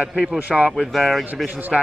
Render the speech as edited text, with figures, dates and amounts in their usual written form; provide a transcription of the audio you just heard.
People show up with their exhibition stand.